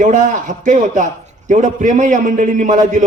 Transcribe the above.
तेवढा हक्कही होता, तेवढं प्रेमही या मंडळींनी मला दिलं.